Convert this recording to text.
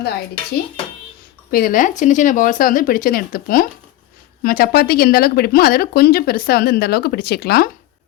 வந்து ஆயிடுச்சு. இப்போ இதில் சின்ன சின்ன பால்ஸாக வந்து பிடிச்சது எடுத்துப்போம். நம்ம சப்பாத்திக்கு எந்த அளவுக்கு பிடிப்போமோ அதோட கொஞ்சம் பெருசாக வந்து இந்த அளவுக்கு பிடிச்சிக்கலாம்.